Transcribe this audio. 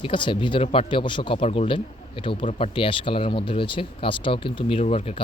ঠিক আছে। ভিতরের পার্টটি অবশ্য কপার গোল্ডেন, এটা উপরের পার্টটি অ্যাশ কালারের মধ্যে রয়েছে। কাজটাও কিন্তু মিরর ওয়ার্কের কাজ।